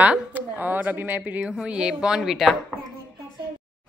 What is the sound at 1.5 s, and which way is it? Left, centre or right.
A woman's voice, centre.